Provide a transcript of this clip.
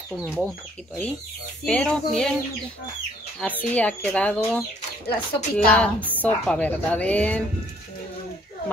Tumbó un poquito ahí. Pero miren, así ha quedado la sopita. La sopa, ¿verdad? De